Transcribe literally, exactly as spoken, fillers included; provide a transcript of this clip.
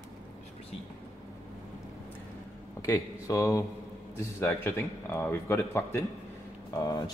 Just proceed. Okay, so this is the actual thing. Uh, we've got it plugged in. Uh,